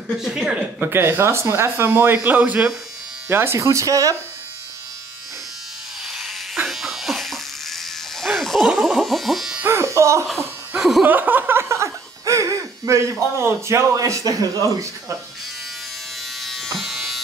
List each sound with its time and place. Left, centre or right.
0.2 s speech: centre
0.7 s a man's voice: right
3.3 s a man's voice: right
6.1 s electric shaver: centre
8.7 s a sound: centre
9.7 s electric shaver: right
10.8 s chuckle: centre
11.1 s speech: right
11.7 s laughter: right
13.1 s a man's voice: right
16.3 s electric shaver: centre